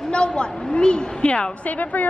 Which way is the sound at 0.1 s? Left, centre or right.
Left.